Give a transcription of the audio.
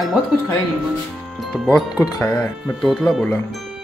बहुत कुछ खाया इन लोगों ने। तो बहुत कुछ खाया है, मैं तोतला बोला।